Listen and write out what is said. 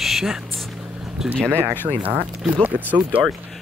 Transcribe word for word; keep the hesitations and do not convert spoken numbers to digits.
Shit. Dude, Can they actually not? Dude, look, it's so dark.